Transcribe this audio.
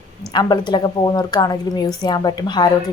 അമ്പലത്തിലൊക്കെ പോകുന്നവർക്കാണെങ്കിലും യൂസ് ചെയ്യാൻ പറ്റും. ആരോഗ്യ.